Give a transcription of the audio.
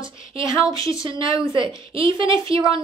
It helps you to know that even if you're on